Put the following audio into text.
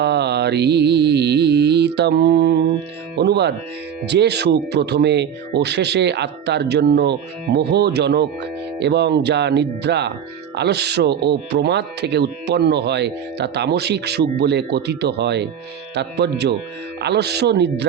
অনুবাদ: যে সুখ প্রথমে ও শেষে আত্মার জন্য মোহজনক এবং যা নিদ্রা, আলস্য ও প্রমাদ থেকে উৎপন্ন হয়, তা তামসিক সুখ বলে কথিত হয়। তাৎপর্য: আলস্য নিদ্রা।